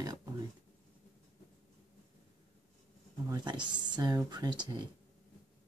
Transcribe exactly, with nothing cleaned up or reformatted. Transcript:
Up line. Oh, that is so pretty.